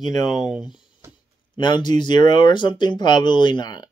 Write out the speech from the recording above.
You know, Mountain Dew Zero or something? Probably not.